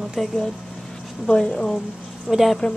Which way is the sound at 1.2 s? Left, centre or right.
Centre.